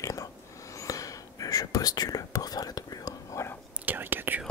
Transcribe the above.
Je postule pour faire la doublure, voilà, caricature.